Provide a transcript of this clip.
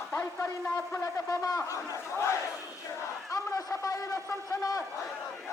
ভয় করি না বুলেট বোমা, আমরা সবাই রসুল সেনা।